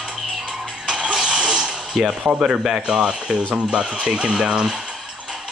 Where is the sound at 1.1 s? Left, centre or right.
Centre.